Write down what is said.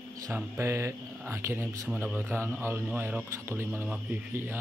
Sampai akhirnya bisa mendapatkan all new Aerox 155 VVA.